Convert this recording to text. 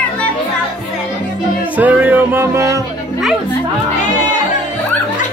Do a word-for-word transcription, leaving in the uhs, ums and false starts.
Serio, Mama?